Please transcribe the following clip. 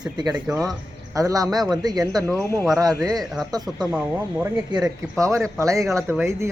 சக்தி கிடைக்கும். அது இல்லாமல் வந்து எந்த நோவும் வராது, ரத்தம் சுத்தமாகும். முருங்கைக்கீரைக்கு பவர் பழைய காலத்து வைத்தியம்.